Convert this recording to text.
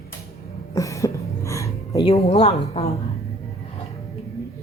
ไปอยู่ข้างหลังต่อค่ะ